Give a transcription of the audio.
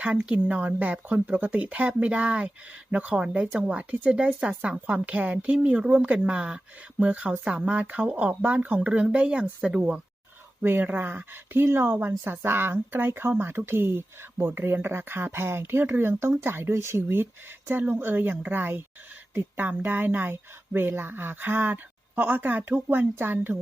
ท่านกินนอนแบบคนปกติแทบไม่ได้ นครได้จังหวะที่จะได้สะสางความแค้นที่มีร่วมกันมา เมื่อเขาสามารถเข้าออกบ้านของเรืองได้อย่างสะดวก เวลาที่รอวันสะสางใกล้เข้ามาทุกที บทเรียนราคาแพงที่เรืองต้องจ่ายด้วยชีวิต จะลงเอยอย่างไร ติดตามได้ในเวลาอาฆาต ออกอากาศทุกวันจันทร์ถึง